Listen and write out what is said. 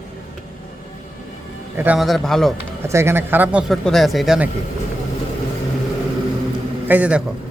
এটা আমাদের ভালো। আচ্ছা, এখানে খারাপ মসফেট কোথায় আছে? এটা নাকি? এই যে দেখো।